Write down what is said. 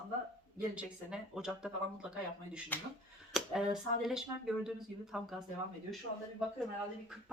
Da gelecek sene Ocak'ta falan mutlaka yapmayı düşünüyorum. Sadeleşmem gördüğünüz gibi tam gaz devam ediyor. Şu anda bir bakıyorum, herhalde bir 40.